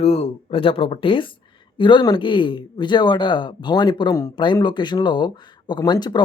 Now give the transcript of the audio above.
రజా properties. ఈరోజు మనకి Vijayawada Bhavanipuram prime లొకేషన్లో ఒక మంచి